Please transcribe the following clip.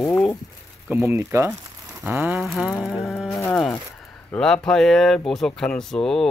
그 뭡니까? 아하, 라파엘 보석하늘소.